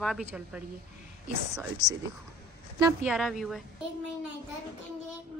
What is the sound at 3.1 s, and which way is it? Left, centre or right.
Speech, centre.